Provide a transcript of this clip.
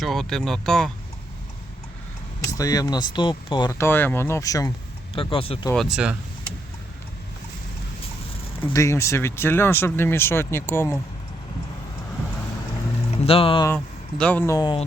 Чого темнота. Стаємо на стоп, повертаємо. Ну, в общем, така ситуація. Дивимося від тіля, щоб не мішати нікому. Да, давно.